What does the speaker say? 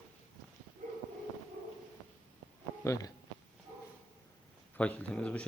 Böyle. Fakültemiz bu şekilde.